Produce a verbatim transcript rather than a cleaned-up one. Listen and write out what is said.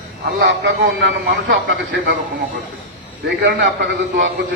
আল্লাহ আপনাকে, অন্যান্য মানুষও আপনাকে সেইভাবে ক্ষমা করবে। এই কারণে আপনার কাছে দোয়া করছি।